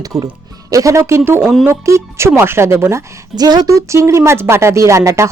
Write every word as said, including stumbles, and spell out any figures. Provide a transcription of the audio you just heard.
গুঁড়ো। এখানেও কিন্তু অন্য কিচ্ছু মশলা দেবো না, যেহেতু চিংড়ি মাছ বাটা দিয়ে রান্নাটা।